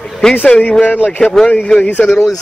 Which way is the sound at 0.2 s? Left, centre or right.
Centre.